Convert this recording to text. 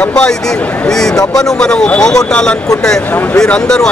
దెబ్బ ఇది. ఈ దెబ్బను మనము పోగొట్టాలనుకుంటే మీరందరూ.